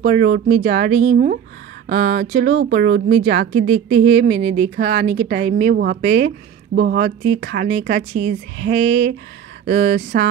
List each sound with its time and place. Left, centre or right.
0.0 s speech: right
0.5 s a woman's voice: right
0.8 s speech: right
1.1 s speech: right
1.9 s a woman's voice: right